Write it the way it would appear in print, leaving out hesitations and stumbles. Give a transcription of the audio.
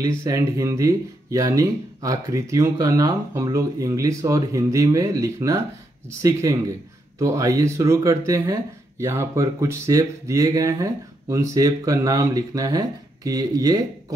English and Hindi, यानी आकृतियों का नाम हम लोग इंग्लिश और हिंदी में लिखना सीखेंगे। तो आइए शुरू करते हैं। यहाँ पर कुछ शेप दिए गए हैं, उन शेप का नाम लिखना है कि ये।